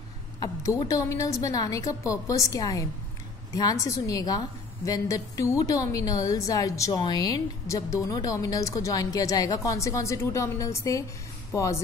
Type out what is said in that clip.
अब दो टर्मिनल्स बनाने का पर्पस क्या है, ध्यान से सुनिएगा। When the two terminals are joined, जब दोनों टर्मिनल्स को ज्वाइन किया जाएगा, कौन से कौन से टू टर्मिनल्स थे?